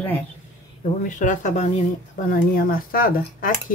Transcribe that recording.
Gente, eu vou misturar essa bananinha amassada aqui.